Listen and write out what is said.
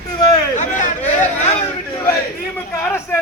திமுக அரசு.